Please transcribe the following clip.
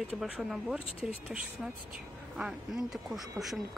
Это большой набор, 416. А, ну не такой уж большой, мне.